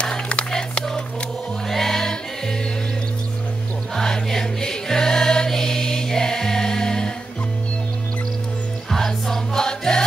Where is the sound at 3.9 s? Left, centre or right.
Centre.